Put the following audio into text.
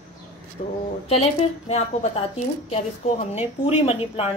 तो चलें फिर मैं आपको बताती हूँ कि अब इसको हमने पूरी मनी प्लांट।